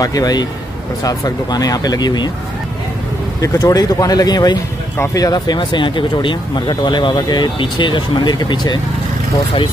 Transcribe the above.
बाकी भाई प्रसाद सब दुकानें यहाँ पे लगी हुई हैं। ये कचौड़ी की दुकानें लगी हैं भाई, काफ़ी ज़्यादा फेमस है यहाँ की कचौड़ियाँ। मरघट वाले बाबा के पीछे, जस्ट मंदिर के पीछे बहुत सारी।